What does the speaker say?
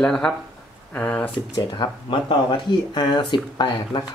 แล้วนะครับ R17 นะครับ มาต่อกันที่ R18 นะ